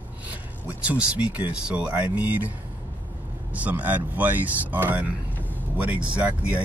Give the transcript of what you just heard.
with two speakers. So I need some advice on what exactly I